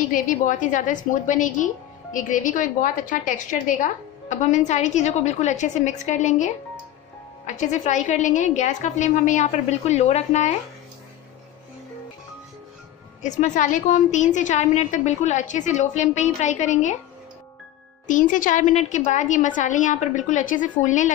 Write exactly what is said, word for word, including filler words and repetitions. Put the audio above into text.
Gravy बहुत ही ज़्यादा smooth बनेगी। ये ग्रेवी को एक बहुत अच्छा टेक्सचर देगा। अब हम इन सारी चीज़ों को बिल्कुल अच्छे से मिक्स कर लेंगे, अच्छे से फ्राई कर लेंगे। गैस का फ्लेम हमें यहाँ पर बिल्कुल लो रखना है। इस मसाले को हम तीन से चार मिनट तक बिल्कुल अच्छे से लो फ्लेम पे ही फ्राई करेंगे। तीन से चार मिनट के बाद ये मसाले यहाँ पर बिल्कुल अच्छे से फूलने लगे।